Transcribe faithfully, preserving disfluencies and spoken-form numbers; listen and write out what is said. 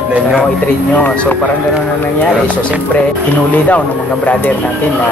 Oh, i-trade nyo. So parang gano'n na nangyari. So siyempre, hinuli daw ng mga brother natin na.